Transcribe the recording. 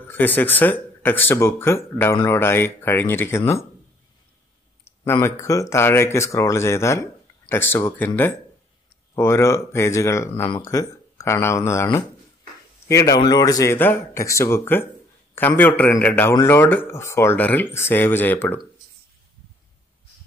Physics text book ഡൗൺലോഡായി കഴിഞ്ഞിരിക്കുന്നു. നമുക്ക് താഴേക്ക് സ്ക്രോൾ ചെയ്താൽ ടെക്സ്റ്റ് ബുക്കിന്റെ ഓരോ പേജുകൾ നമുക്ക് കാണാവുന്നതാണ്. ഈ ഡൗൺലോഡ് ചെയ്ത ടെക്സ്റ്റ് ബുക്ക് കമ്പ്യൂട്ടറിന്റെ ഡൗൺലോഡ് ഫോൾഡറിൽ സേവ് ചെയ്യപ്പെടും.